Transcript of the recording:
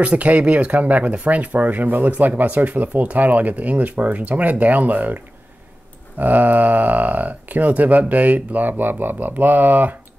The KB, it was coming back with the French version, but it looks like if I search for the full title, I get the English version. So I'm going to hit download. Cumulative update, blah, blah, blah, blah, blah.